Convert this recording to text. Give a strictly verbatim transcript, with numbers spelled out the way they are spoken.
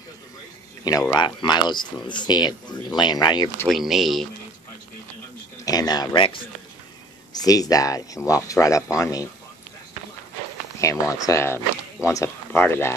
You know, right, Milo's see it laying right here between me, and uh, Rex sees that and walks right up on me and wants, um, wants a part of that.